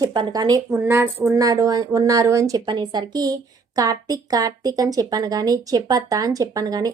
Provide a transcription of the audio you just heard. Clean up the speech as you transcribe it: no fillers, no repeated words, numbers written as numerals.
చెప్పాను కానీ ఉన్నారు అని చెప్పనేసరికి కార్తీక్ కార్తీక్ అని చెప్పాను కానీ చెప్పత్తా అని చెప్పాను కానీ.